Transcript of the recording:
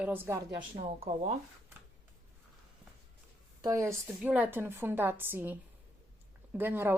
Rozgardiasz naokoło. To jest biuletyn Fundacji Generał.